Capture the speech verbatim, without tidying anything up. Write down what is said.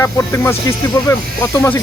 প্রত্যেক মাসে কিস্তি পড়বে, কত মাসে?